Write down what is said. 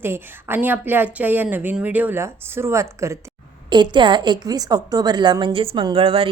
आणि आपल्या आजच्या या नवीन व्हिडिओला सुरुवात करते. येत्या 21 ऑक्टोबरला म्हणजेच मंगळवारी.